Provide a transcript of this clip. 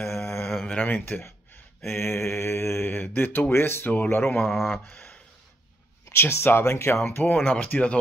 Veramente. E detto questo, la Roma c'è stata in campo, una partita.